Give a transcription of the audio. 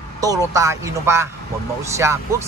Toyota Innova, một mẫu xe quốc.